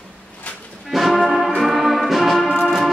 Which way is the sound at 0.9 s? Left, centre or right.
Centre.